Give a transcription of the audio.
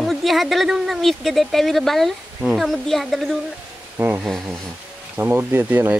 සමෘද්ධිය හදලා දුන්නා. මිස් ගෙදරට ඇවිල්ලා බලලා සමෘද්ධිය හදලා දුන්නා. සමෘද්ධිය තියෙනවා.